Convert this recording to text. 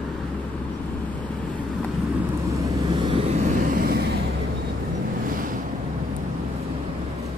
(no speech)